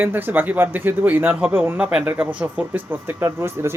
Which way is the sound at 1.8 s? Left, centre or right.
Centre.